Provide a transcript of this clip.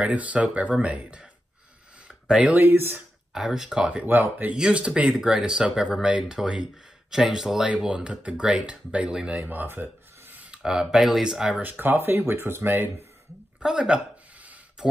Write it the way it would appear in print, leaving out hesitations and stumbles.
Greatest soap ever made. Bailey's Irish Coffee. Well, it used to be the greatest soap ever made until he changed the label and took the great Bailey name off it. Bailey's Irish Coffee, which was made probably about 4